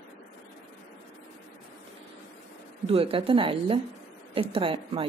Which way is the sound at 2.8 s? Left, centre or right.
Right.